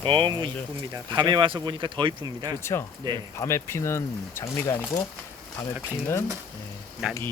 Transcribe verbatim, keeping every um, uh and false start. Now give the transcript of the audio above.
너무 아주 이쁩니다. 밤에 와서 보니까 더 이쁩니다. 그렇죠? 네. 밤에 피는 장미가 아니고 밤에 피는 예, 난.